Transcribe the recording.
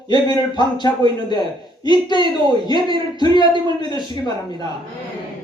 예배를 방치하고 있는데 이때에도 예배를 드려야 됨을 믿으시기 바랍니다.